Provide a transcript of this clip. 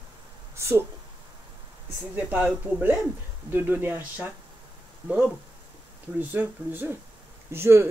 So, ce n'est pas un problème de donner à chaque membre plus un, plus un.